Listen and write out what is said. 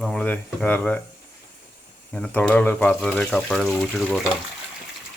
നമ്മളിത് വേറെ ഇങ്ങനെ തുളയുള്ളൊരു പാത്രത്തിലേക്ക് കപ്പയുടെ ഊറ്റിയെടുക്കും കേട്ടോ.